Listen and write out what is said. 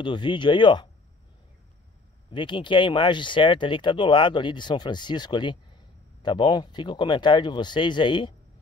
Do vídeo aí, ó. Vê quem que é a imagem certa ali, que tá do lado ali de São Francisco ali, tá bom? Fica o comentário de vocês aí.